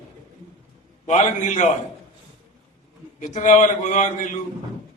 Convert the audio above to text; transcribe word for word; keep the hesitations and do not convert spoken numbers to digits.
వాళ్ళకి నీళ్ళు రావాలి. ఎట్లా రావాలి గోదావరి నీళ్లు?